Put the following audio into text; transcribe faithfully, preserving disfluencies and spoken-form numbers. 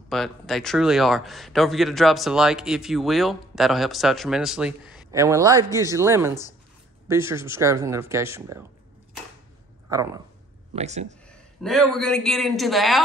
But they truly are. Don't forget to drop us a like if you will. That'll help us out tremendously. And when life gives you lemons, be sure to subscribe to the notification bell. I don't know. Make sense? Now we're gonna get into the